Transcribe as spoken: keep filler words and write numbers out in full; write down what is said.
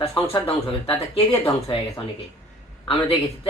তার সংসার ধ্বংস হয়ে গেছে, তাদের কেরিয়ার ধ্বংস হয়ে গেছে অনেকে আমরা দেখেছি।